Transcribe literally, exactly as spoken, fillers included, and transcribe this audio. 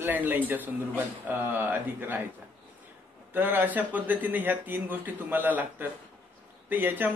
लँडलाईनच्या संदर्भात अधिक राहायचा. तर अशा पद्धतीने ह्या तीन गोष्टी तुम्हाला लागतात. तर याच्या.